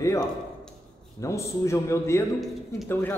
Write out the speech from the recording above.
Ver, ó, não suja o meu dedo, então já